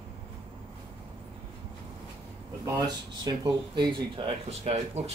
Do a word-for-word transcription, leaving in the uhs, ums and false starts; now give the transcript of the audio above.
But nice, simple, easy to aquascape. Looks